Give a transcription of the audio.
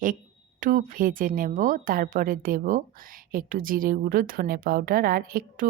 একটু ভেজে নেব, তারপরে দেব একটু জিরে গুঁড়ো, ধনে পাউডার আর একটু।